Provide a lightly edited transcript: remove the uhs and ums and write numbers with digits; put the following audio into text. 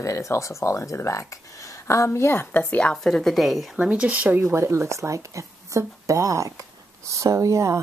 It is also fallen to the back. Yeah, that's the outfit of the day. Let me just show you what it looks like at the back. So yeah.